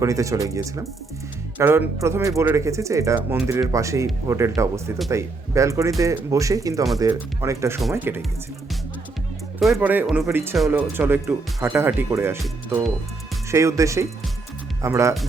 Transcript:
ব্যালকনিতে চলে গিয়েছিলাম, কারণ প্রথমেই বলে রেখেছি যে এটা মন্দিরের পাশেই হোটেলটা অবস্থিত, তাই ব্যালকনিতে বসেই কিন্তু আমাদের অনেকটা সময় কেটে গিয়েছিল। তো এরপরে অনুপের ইচ্ছা হলো চলো একটু হাঁটাহাঁটি করে আসি, তো সেই উদ্দেশ্যেই আমরা।